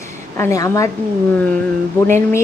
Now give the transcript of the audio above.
মানে আমার বোনের মেয়ে।